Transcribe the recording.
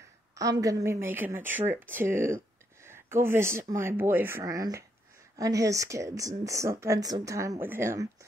I'm going to be making a trip to go visit my boyfriend and his kids and spend some time with him.